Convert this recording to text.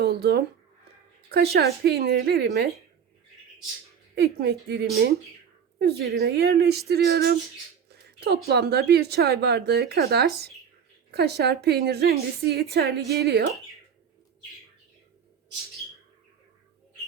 Olduğum kaşar peynirlerimi ekmeklerimin üzerine yerleştiriyorum. Toplamda bir çay bardağı kadar kaşar peynir rendesi yeterli geliyor.